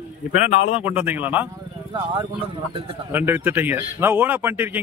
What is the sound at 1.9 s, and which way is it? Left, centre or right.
Speech, centre.